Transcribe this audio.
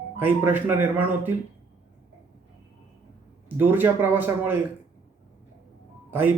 काही प्रश्न निर्माण होतील. दूरच्या प्रवासामुळे काही.